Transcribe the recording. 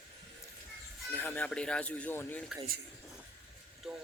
અને સામે આપણી રાજુ જો નીણ ખાય છે. તો.